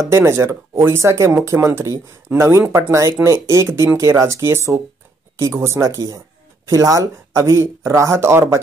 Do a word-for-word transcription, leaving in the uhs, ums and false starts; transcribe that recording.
मद्देनजर ओडिशा के मुख्यमंत्री नवीन पटनायक ने एक दिन के राजकीय शोक की घोषणा की है। फिलहाल अभी राहत और।